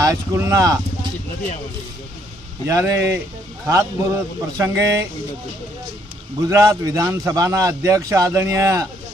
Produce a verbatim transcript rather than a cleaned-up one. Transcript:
હાઈસ્કૂલના જ્યારે ખાતમુહૂર્ત પ્રસંગે ગુજરાત વિધાનસભાના અધ્યક્ષ આદરણીય.